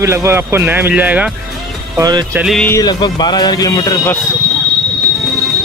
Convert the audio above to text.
भी लगभग आपको नया मिल जाएगा और चली हुई है लगभग 12,000 किलोमीटर बस।